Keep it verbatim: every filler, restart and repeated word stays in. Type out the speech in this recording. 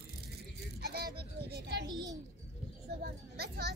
अगर अभी थोड़ी देर स्टडीइंग सुबह में बस।